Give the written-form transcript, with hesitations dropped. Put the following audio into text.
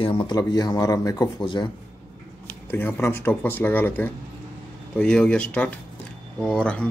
मतलब ये हमारा मेकअप हो जाए। तो यहाँ पर हम स्टॉप वॉच लगा लेते हैं। तो ये हो गया स्टार्ट। और हम।